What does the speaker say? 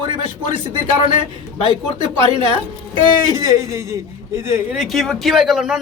পরিবেশ পরিস্থিতির কারণে ভাই করতে পারি না। এই যে এই যে এই যে এই যে এটা কি কি ভাই গেল? নর।